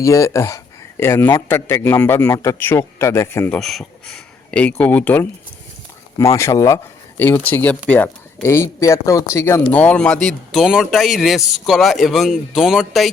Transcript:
গিয়ে নটটার tag number, নটটার চোখটা দেখেন দর্শক। এই কবুতর মাশাল্লাহ। এই হচ্ছে গিয়া পেয়ার। এই পেয়ারটা হচ্ছে গিয়া নর মাদি দোনোটাই রেস করা এবং দোনোটাই।